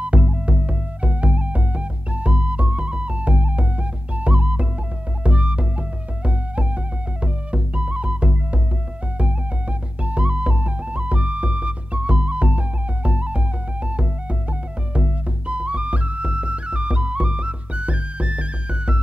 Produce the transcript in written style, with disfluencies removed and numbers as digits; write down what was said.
(no speech)